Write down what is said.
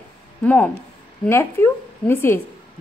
Mom, nephew, nieces.